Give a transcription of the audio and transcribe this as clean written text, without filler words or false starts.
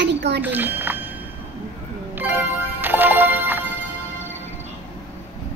Recording. Okay.